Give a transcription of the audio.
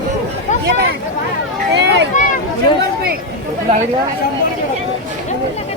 100 रुपये.